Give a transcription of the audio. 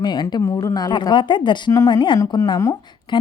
అంటే 3, 4 తర్వాతే దర్శనం అని అనుకున్నాము. కానీ.